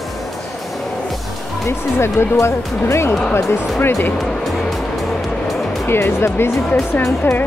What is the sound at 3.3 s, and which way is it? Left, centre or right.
Speech, left.